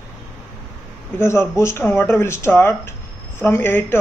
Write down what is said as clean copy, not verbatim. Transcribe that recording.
Because our boost converter will start from 8